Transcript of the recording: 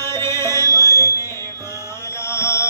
रे मरने वाला।